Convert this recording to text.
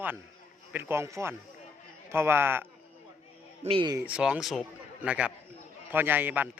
อน เป็นกองฟ้อน เพราะว่ามีสองศพนะครับ พ่อใหญ่บ้าน